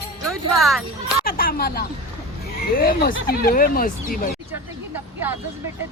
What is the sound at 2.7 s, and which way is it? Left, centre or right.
Speech, left.